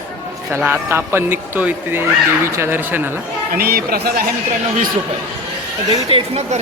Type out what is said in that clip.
चला, आता आपण निघतो इथे देवीच्या दर्शनाला. आणि प्रसाद आहे मित्रांनो 20 रुपये. तर देवीच्या इथूनच.